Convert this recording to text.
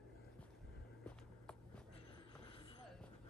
Slow.